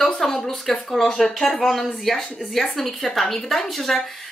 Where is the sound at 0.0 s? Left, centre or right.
Centre.